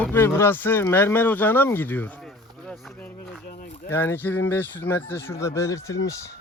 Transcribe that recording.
Bey, burası mermer ocağına mı gidiyor? Burası mermer ocağına gider. Yani 2500 metre şurada belirtilmiş.